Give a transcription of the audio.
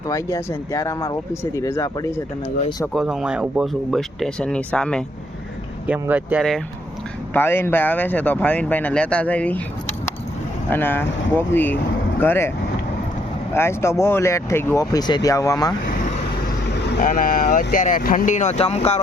વાગ્યા છે ને ત્યારે અમારા ઓફિસેથી રજા પડી છે. તમે જોઈ શકો છો, હું અહીંયા ઊભો છું બસ સ્ટેશનની સામે. કેમ કે અત્યારે ભાવિનભાઈ આવે છે તો ભાવિનભાઈને લેતા જવી અને ભોગવી ઘરે. આજ તો બહુ લેટ થઈ ગયું ઓફિસેથી આવવામાં અને અત્યારે ઠંડીનો ચમકારો.